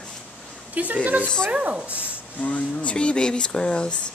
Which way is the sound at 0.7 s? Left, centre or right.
Right.